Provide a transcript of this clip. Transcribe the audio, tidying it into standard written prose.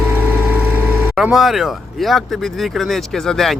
Ромаріо, як тобі дві кринички за день?